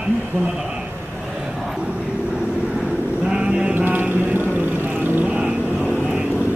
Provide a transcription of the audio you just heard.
ยุคลบาท ตามแนวทางในพระบรมราโชวาทตลอดไป